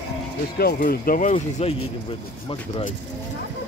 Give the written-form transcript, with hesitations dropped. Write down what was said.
Я сказал, говорю, давай уже заедем в этот Макдрайв.